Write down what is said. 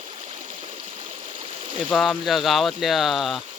हे पहा, आमच्या गावातल्या.